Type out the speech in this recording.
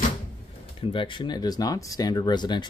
Convection, it is not. Standard residential.